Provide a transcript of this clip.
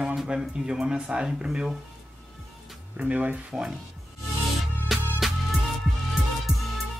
Vai enviar uma mensagem pro meu iPhone.